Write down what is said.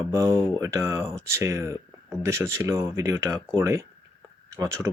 আব্বাও এটা হচ্ছে উদ্দেশ্য ছিল ভিডিওটা করে আমার ছোট।